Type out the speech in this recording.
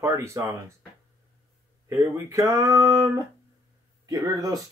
Party songs. Here we come. Get rid of those.